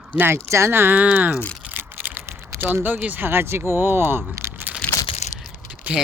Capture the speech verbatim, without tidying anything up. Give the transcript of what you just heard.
나 있잖아. 쫀득이 사가지고 이렇게.